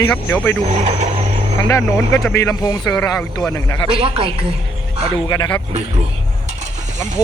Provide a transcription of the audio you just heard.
นี่ครับเดี๋ยวไปดู ทางด้านโน้นก็จะมีลำโพง surround อีกตัวหนึ่งนะครับ ระยะไกลเกิน มาดูกันนะครับ ไม่กลัว ลำโพ